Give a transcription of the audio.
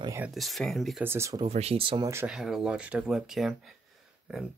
I had this fan because this would overheat so much. I had a Logitech webcam, and